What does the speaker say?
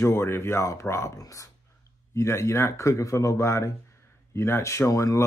Majority of y'all problems. You're not cooking for nobody. You're not showing love.